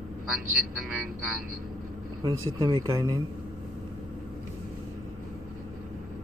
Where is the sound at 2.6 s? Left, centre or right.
Centre.